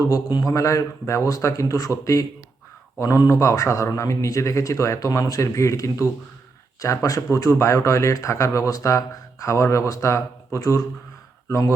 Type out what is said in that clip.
কুম্ভ মেলার ব্যবস্থা কিন্তু সত্যিই অনন্য বা অসাধারণ। আমি নিজে দেখেছি তো, এত মানুষের ভিড়, কিন্তু চারপাশে প্রচুর বায়ো টয়লেট, থাকার ব্যবস্থা, খাওয়ার ব্যবস্থা, প্রচুর লঙ্গর।